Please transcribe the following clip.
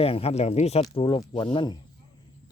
งหัดแล้วมีศัตรูรบกวนมัน